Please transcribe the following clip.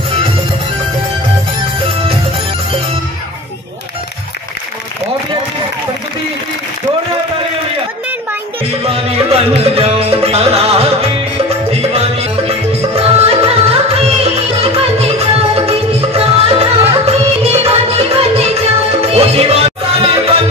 बहुत ही अच्छी प्रस्तुति, जोरदार तालियां भैया। दीवानी बन जाऊंगी, दीवानी कान्हा की बन जाऊंगी, कान्हा की दीवानी बन जाऊंगी। दीवानी बन।